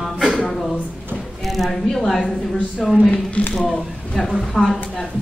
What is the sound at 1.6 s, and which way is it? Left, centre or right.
A woman's voice, centre.